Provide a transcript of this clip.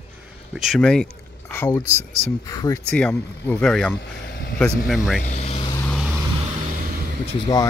Which for me holds some pretty, well, very unpleasant memory, which is why